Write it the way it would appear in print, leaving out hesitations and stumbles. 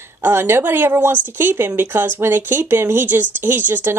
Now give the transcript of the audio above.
Nobody ever wants to keep him because when they keep him, he's just a